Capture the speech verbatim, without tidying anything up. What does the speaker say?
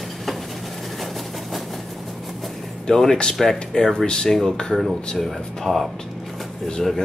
Don't expect every single kernel to have popped. There's